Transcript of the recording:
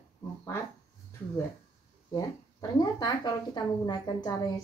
4, 2 ya. Ternyata kalau kita menggunakan cara yang